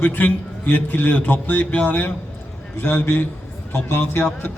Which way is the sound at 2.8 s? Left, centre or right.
Left.